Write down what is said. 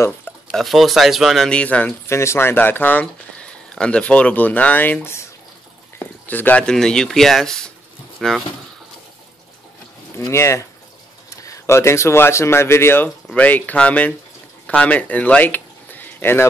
A full-size run on these on finishline.com on the Photo Blue 9s. Just got them the UPS, you know. And yeah. Well, thanks for watching my video. Rate, comment, and like. And